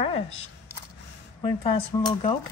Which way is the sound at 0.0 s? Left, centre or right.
Centre.